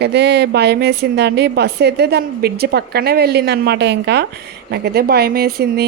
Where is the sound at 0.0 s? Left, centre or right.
Right.